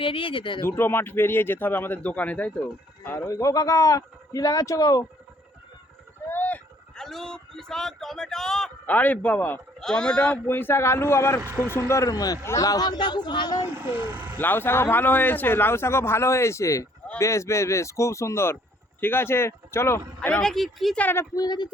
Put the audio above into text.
পেরিয়ে যেতে হবে। দুটো মাঠ পেরিয়ে যেতে হবে আমাদের দোকানে, তাই তো? আর ওই গো কাকা, কি লাগাচ্ছ গো? আলু, পুঁই শাক, টমেটো। আরে বাবা, টমেটো, পুঁই শাক, আলু, আবার খুব সুন্দর লাউ। শাকটা খুব ভালো হয়েছে। লাউ শাকও ভালো হয়েছে, লাউ শাকও ভালো হয়েছে। বেশ বেশ বেশ, খুব সুন্দর। ঠিক আছে, চলো। আর এটা কি কি চারা? এটা পুঁই গাছের।